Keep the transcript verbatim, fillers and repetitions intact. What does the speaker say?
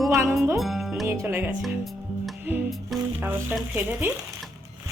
খুব আনন্দ নিয়ে চলে গেছে। কাগজটা আমি ফেলে দিই।